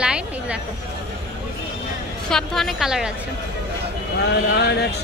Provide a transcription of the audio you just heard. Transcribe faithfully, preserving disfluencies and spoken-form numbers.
Line, এই দেখো সব ধরনের কালার আছে।